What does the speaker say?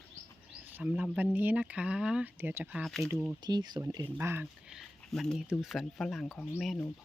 สำหรับวันนี้นะคะ เดี๋ยวจะพาไปดูที่สวนอื่นบ้าง วันนี้ดูสวนฝรั่งของแม่หนู